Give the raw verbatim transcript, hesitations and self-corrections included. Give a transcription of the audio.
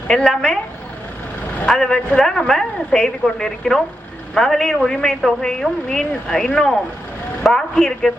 எல்லாமே அதை வச்சுதான் நம்ம செய்து கொண்டிருக்கிறோம். மகளிர் உரிமை தொகையும் மீன் இன்னும் பாக்கி இருக்க.